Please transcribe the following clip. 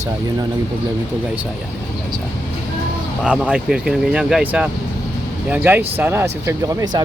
Yun ang naging problema ito, guys, ha. Yan, guys, ha. Baka maka-experience kayo ng ganyan, guys, ha. Yan guys, sana subscribe nyo kami sa